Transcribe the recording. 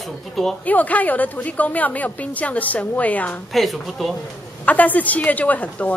数不多，因为我看有的土地公庙没有兵将的神位啊，配属不多。啊，但是7月就会很多。